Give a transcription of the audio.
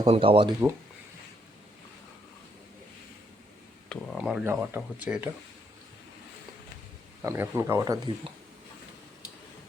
এখন গাওয়া দিব। তো আমার গাওয়াটা হচ্ছে এটা, আমি এখন গাওয়াটা দিব।